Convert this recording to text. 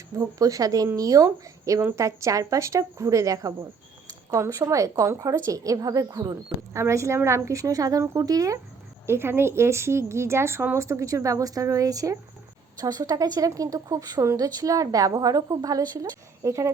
ভোগ প্রসাদের নিয়ম এবং তার চারপাশটা ঘুরে দেখাবো। কম সময়ে কম খরচে এভাবে ঘুরুন। আমরা ছিলাম রামকৃষ্ণ সাধন কুটিরে। এখানে এসি, গিজার সমস্ত কিছুর ব্যবস্থা রয়েছে। 600 টাকায় ছিলাম, কিন্তু খুব সুন্দর ছিল আর ব্যবহারও খুব ভালো ছিল এখানে।